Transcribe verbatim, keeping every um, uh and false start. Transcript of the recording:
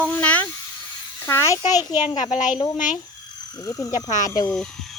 นะ ขายใกล้เคียงกับอะไรรู้ไหมเดี๋ยวพิมจะพาดู